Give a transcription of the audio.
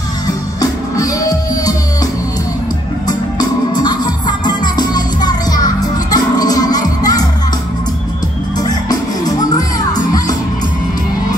Yeah. Ángel Zambrano está en la guitarra, la guitarra. Un ruido, dale.